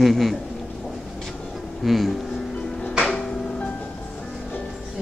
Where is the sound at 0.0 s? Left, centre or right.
Centre.